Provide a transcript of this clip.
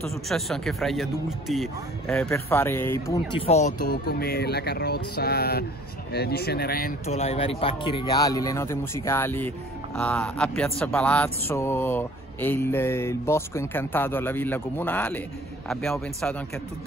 Successo anche fra gli adulti per fare i punti foto come la carrozza di Cenerentola, i vari pacchi regali, le note musicali a Piazza Palazzo e il bosco incantato alla Villa Comunale. Abbiamo pensato anche a tutte